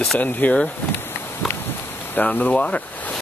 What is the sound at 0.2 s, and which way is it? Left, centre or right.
Speech, left.